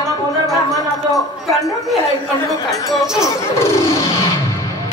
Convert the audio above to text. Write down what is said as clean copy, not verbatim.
Bowler ब्राह्मण तो. कांडो भी आहे, कांडो, कांडो.